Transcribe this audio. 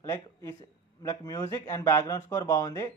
Like music and background score బాగుంది.